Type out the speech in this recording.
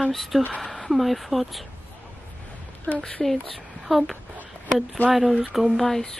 Comes to my thoughts. Actually, it's hope that virus go by.